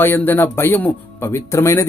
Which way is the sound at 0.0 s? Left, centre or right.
Left.